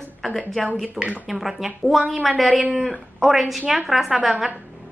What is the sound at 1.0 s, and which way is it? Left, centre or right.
Speech, right.